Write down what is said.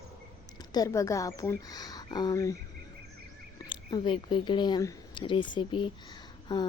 तर बघा, आपण वेगवेगळे रेसिपी.